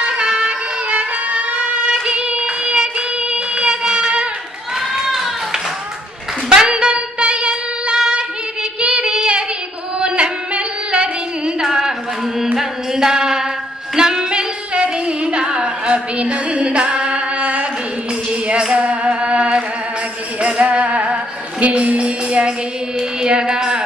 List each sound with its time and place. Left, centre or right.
0.5 s music: right
1.9 s child singing: right
4.7 s a sound: centre
6.7 s music: right
8.8 s child singing: right
9.9 s music: right
11.6 s a sound: centre
12.5 s music: centre
14.7 s singing: right
16.2 s female singing: right
20.3 s music: right
22.9 s music: centre